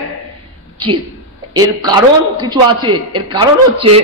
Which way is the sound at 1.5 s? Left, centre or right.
Centre.